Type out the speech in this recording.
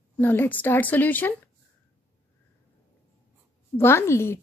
Now let's start solution. 1 litre.